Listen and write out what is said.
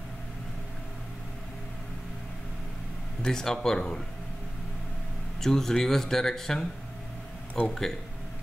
This upper hole. Choose reverse direction. OK.